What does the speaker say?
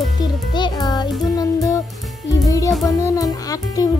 ಗೊತ್ತಿರುತ್ತೆ. ಇದು ನಂದು ಈ ವಿಡಿಯೋ ಬಂದು ನನ್ನ ಆ್ಯಕ್ಟಿವಿಟಿ.